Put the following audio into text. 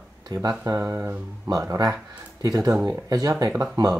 Thì các bác mở nó ra. Thì thường thường LG Hub này các bác mở.